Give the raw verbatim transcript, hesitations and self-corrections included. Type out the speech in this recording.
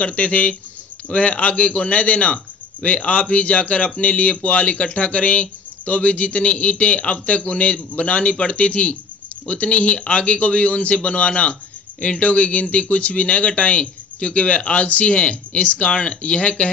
करते थे वह आगे को न देना। वे आप ही जाकर अपने लिए पुआल इकट्ठा करें, तो भी जितनी ईंटें अब तक उन्हें बनानी पड़ती थी उतनी ही आगे को भी उनसे बनवाना। ईंटों की गिनती कुछ भी न घटाएं, क्योंकि वह आलसी हैं। इस कारण यह कह।